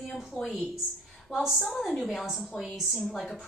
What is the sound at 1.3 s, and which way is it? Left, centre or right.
A woman's voice, centre.